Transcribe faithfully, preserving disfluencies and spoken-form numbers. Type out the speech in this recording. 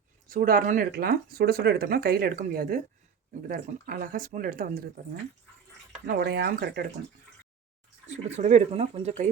சூடாறணும்னு எடுக்கலாம். சுட சுட எடுத்தோம்னா கையில் எடுக்க முடியாது. இப்படி தான் இருக்கணும். அழகாக ஸ்பூனில் எடுத்தால் வந்துடுது பாருங்கள். ஆனால் உடையாமல் கரெக்டாக எடுக்கணும். சுட சுடவே எடுக்கணும்னா கொஞ்சம் கை.